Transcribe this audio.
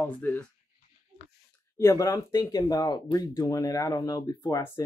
This. Yeah, but I'm thinking about redoing it. I don't know before I send.